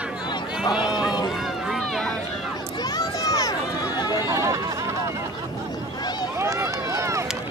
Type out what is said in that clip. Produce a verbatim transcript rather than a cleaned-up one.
Oh, read that.